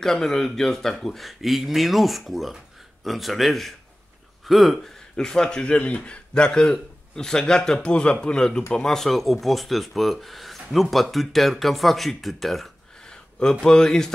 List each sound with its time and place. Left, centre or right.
0.0 s speech: centre
5.1 s speech: centre
13.0 s speech: centre